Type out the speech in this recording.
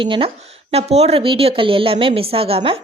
நான் போடுற வீடியோக்கள் எல்லாமே மிஸ் ஆகாமல்.